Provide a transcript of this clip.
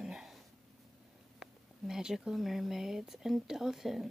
Magical mermaids and dolphins.